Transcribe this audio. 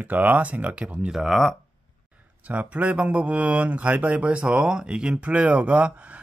생각해 봅니다. 자, 플레이 방법은 가위바위보에서 이긴 플레이어가